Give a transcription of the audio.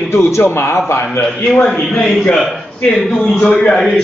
度就麻烦了，因为你那个电度就越来越。